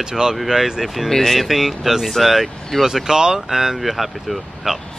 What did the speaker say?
To help you guys. If you need anything, just give us a call and we're happy to help.